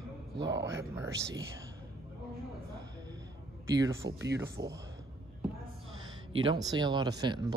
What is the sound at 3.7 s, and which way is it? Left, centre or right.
Speech, centre.